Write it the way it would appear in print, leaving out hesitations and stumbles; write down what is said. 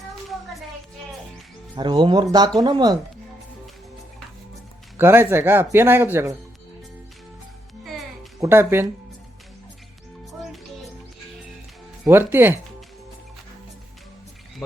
अरे, होमवर्क दाखव ना मग. करायचं आहे का? पेन आहे का तुझ्याकडं? कुठं आहे पेन? वरती आहे.